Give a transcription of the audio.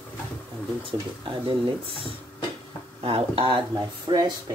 I'm going to be adding it. I'll add my fresh.